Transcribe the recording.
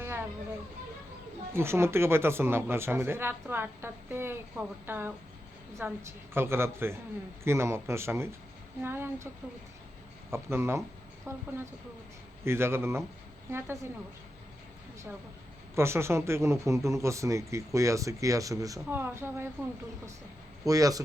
তারপরে কোন সময় থেকে পাইতাছেন না আপনার স্বামীরে? রাত্র 8টাতে খবরটা জানছি। কালকে রাত্রে? হুম। কি নাম আপনার স্বামীর? নারায়ণ চক্রবর্তী। আপনার নাম? কল্পনা চক্রবর্তী। এই জায়গাটার নাম? নেতাজি নগর, বিশালগড়। প্রশাসন থেকে কোনো ফোন টোন করছে নাকি, কই আছে কি আছে বিষয়? হ্যাঁ, সবাই ফোন টোন করছে। কই আছে?